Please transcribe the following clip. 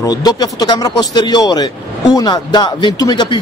Doppia fotocamera posteriore, una da 21 megapixel.